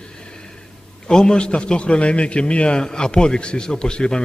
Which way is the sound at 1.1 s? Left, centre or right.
Left.